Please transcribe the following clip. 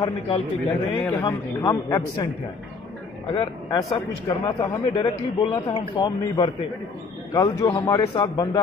निकाल के कह रहे हैं कि हम एब्सेंट हैं। अगर ऐसा कुछ करना था, हमें डायरेक्टली बोलना था, हम फॉर्म नहीं भरते। कल जो हमारे साथ बंदा।